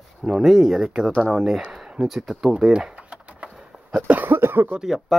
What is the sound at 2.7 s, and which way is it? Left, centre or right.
Typing, centre.